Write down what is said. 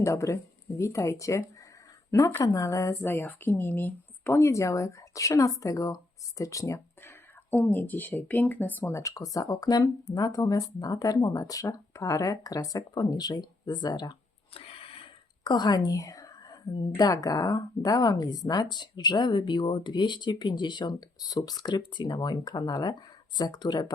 Dobry, witajcie na kanale Zajawki Mimi w poniedziałek 13 stycznia. U mnie dzisiaj piękne słoneczko za oknem, natomiast na termometrze parę kresek poniżej zera. Kochani, Daga dała mi znać, że wybiło 250 subskrypcji na moim kanale, za które